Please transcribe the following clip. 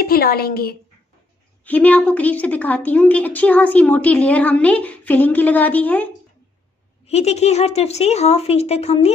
फैला लेंगे। ये मैं आपको करीब से दिखाती हूँ कि अच्छी खासी मोटी लेयर हमने फिलिंग की लगा दी है। ये देखिए, हर तरफ से हाफ इंच तक हमने।